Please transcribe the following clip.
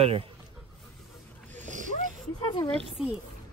Better. What? This has a rip seat.